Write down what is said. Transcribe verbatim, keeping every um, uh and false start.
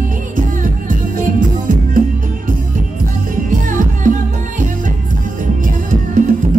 หน้าไม่ผ่อง สัญญาไม่เป็นสัญญา